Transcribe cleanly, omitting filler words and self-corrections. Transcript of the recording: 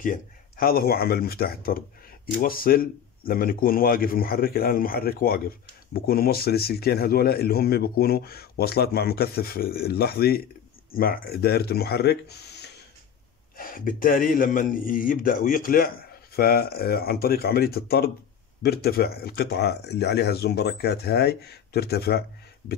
هذا هو عمل مفتاح الطرد، يوصل لما يكون واقف المحرك. الآن المحرك واقف، بكون موصل السلكين هذولا اللي هم بيكونوا واصلات مع مكثف اللحظي مع دائرة المحرك. بالتالي لما يبدأ ويقلع فعن طريق عملية الطرد بيرتفع القطعة اللي عليها الزنبركات هاي بترتفع.